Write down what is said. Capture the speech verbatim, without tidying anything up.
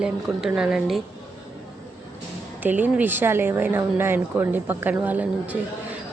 అనుకుంటున్నానండి. తెలియని విషయాలు ఏవైనా ఉన్నాయనుకోండి పక్కన వాళ్ళ నుంచి.